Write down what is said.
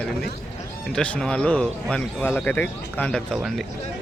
జరిగింది. ఇంట్రెస్ట్ ఉన్న వాళ్ళు వాళ్ళకైతే కాంటాక్ట్ అవ్వండి.